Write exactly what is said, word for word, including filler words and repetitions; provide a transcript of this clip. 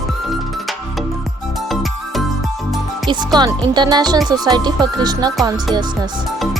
ISKCON, International Society for Krishna Consciousness.